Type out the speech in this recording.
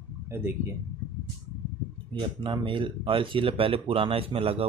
ये देखिए, ये अपना mail oil seal है, पहले पुराना इसमें लगा।